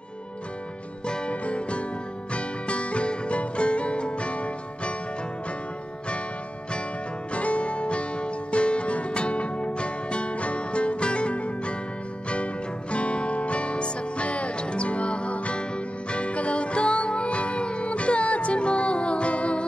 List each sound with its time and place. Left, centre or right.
1.0 s music: left
1.3 s music: left
7.3 s music: left
12.9 s music: left